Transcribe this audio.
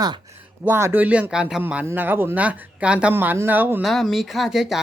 ว่าด้วยเรื่องการทำหมันนะครับผมนะ การทำหมันนะครับผมนะมีค่าใช้จ่าย